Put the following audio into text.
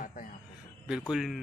बिल्कुल।